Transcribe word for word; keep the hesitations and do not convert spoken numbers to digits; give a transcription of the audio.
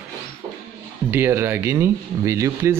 Dear Ragini, will you please